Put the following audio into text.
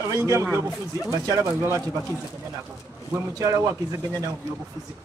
Abayingira mu byobufuzi bakyala baabwe baba tebakkirizaganya nabo. Gwe mukyala wo akkirizaganya nawe mu byobufuzi?